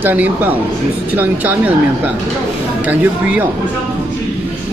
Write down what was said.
沾淋拌，就是经常用加面的面拌，感觉不一样。